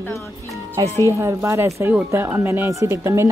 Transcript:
ऐसे ही हर बार ऐसा ही होता है और मैंने ऐसे ही देखता है। मेरे।